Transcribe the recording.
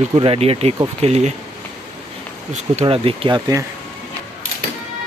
बिल्कुल रेडी है take off के लिए, उसको थोड़ा देख के आते हैं।